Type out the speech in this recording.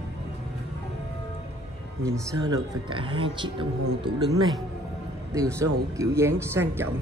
Nhìn sơ lược về cả hai chiếc đồng hồ tủ đứng này đều sở hữu kiểu dáng sang trọng.